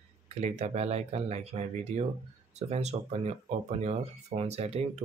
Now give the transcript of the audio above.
Click the bell icon, like my video. So friends, open your phone setting. To